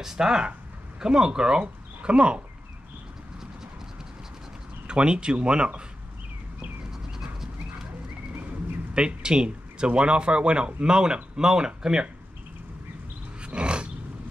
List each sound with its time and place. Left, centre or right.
0.0 s speech: centre
1.6 s speech: right
4.8 s speech: right
8.9 s speech: right
13.4 s roar: right